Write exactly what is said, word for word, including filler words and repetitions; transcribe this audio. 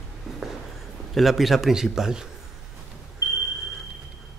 Esta es la pieza principal.